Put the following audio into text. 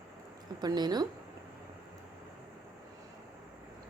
ఇప్పుడు నేను.